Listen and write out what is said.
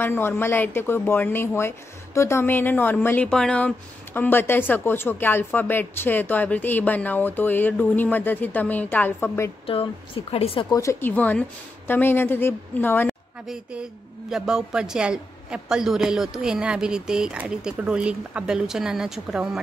Normal આ રીતે કોઈ બોર્ડ નહીં હોય તો તમે એને નોર્મલી પણ આમ બતાવી શકો છો કે આલ્ફાબેટ છે તો આવી રીતે એ બનાવો, તો એ ડોની મદદથી તમે એ રીતે આલ્ફાબેટ શીખવાડી શકો છો. ઇવન તમે એનાથી નવા આવી રીતે ડબ્બા ઉપર જે એપલ દોરેલો હતો એને આવી રીતે આ રીતે રોલિંગ આપેલું છે નાના છોકરાઓ માટે.